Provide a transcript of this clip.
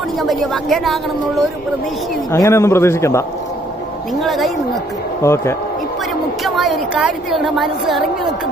ഞാൻ വലിയ വങ്കനാകണം എന്നുള്ള ഒരു പ്രതീക്ഷയുമില്ല. അങ്ങനെയൊന്നും പ്രതീക്ഷിക്കണ്ട. നിങ്ങളെ കൈ നിങ്ങൾക്ക്. ഓക്കെ. ഇപ്പൊ ഒരു മുഖ്യമായ ഒരു കാര്യത്തിൽ ഞങ്ങളുടെ മനസ്സ് ഇറങ്ങി നിൽക്കുന്ന.